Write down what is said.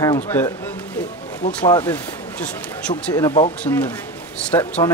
But it looks like they've just chucked it in a box and they've stepped on